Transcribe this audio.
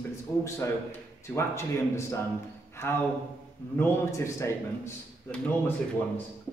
But it's also to actually understand how normative statements, the normative ones,